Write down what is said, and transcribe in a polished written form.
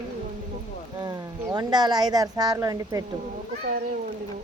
వండాలి, 5-6 సార్లు వండి పెట్టు. ఒకసారి వండినాం.